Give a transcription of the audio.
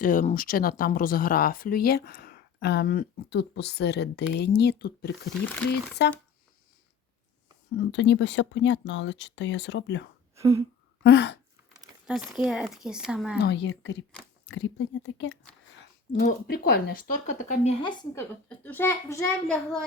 Мужчина там розграфлює. Тут посередині, тут прикріплюється. Ну, то ніби все понятно, але чи то я зроблю? У нас таке саме. Ну, є кріплення таке. Ну, прикольне, шторка така м'ягесенька, от вже влягла.